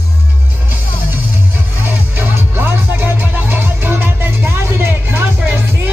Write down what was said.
Once again, palakpakan po natin candidate number